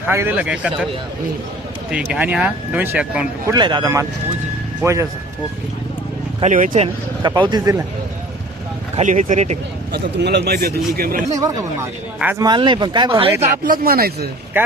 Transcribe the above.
हा दिला का 71? ठीक आहे. आणि हा 251. कुठला आहे दादा माल? वजाचा. ओके. खाली व्हायचं आहे ना का पावतीच दिला? खाली व्हायचं रेट आहे का? आता तुम्हाला माहिती आहे, तुम्ही कॅमेरा नाही बरं का, पण आज माल नाही, पण काय भाव माहिती? आपलंच म्हणायचं. काय?